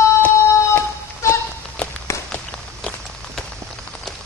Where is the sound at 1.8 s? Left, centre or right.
Centre.